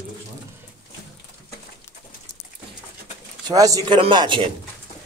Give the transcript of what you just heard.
So as you can imagine,